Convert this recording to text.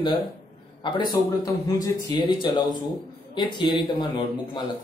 અંદર આપણે સૌપ્રથમ હું જે થિયરી ચલાવું છું એ થિયરી તમારા નોટબુકમાં લખવાની.